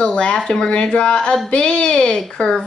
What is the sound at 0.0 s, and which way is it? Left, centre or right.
A woman's voice, centre.